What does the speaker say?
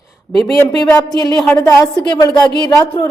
BBMP ವ್ಯಾಪ್ತಿಯಲ್ಲಿ ಹಣದ ಆಸೆಗೆ ಒಳಗಾಗಿ ರಾತ್ರೋರಾತ್ರಿ.